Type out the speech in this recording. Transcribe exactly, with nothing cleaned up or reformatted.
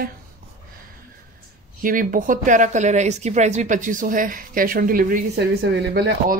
ये भी बहुत प्यारा कलर है, इसकी प्राइस भी पच्चीस सौ है। Cash on delivery की सर्विस अवेलेबल है। ऑल।